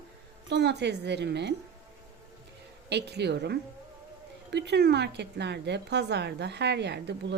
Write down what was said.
Domateslerimi ekliyorum. Bütün marketlerde, pazarda, her yerde bulabilirsiniz.